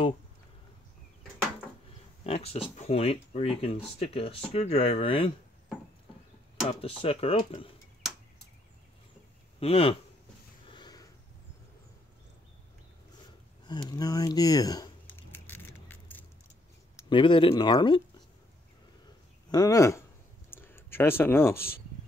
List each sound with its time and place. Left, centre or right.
2.2 s speech: left
6.8 s speech: left
9.6 s a man's voice: left
10.7 s sniff: centre
13.7 s a sound: centre
16.9 s speech: centre
19.5 s speech: centre
20.4 s a sound: centre